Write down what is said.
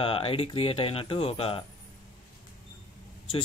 ID create అయినట్టు ఒక.